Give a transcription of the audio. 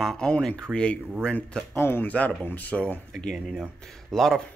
My own and create rent to owns out of them. So again, you know, a lot of